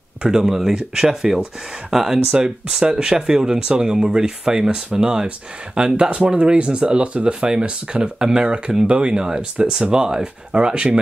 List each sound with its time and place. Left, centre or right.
0.2 s speech: centre
2.1 s speech: right
6.0 s speech: right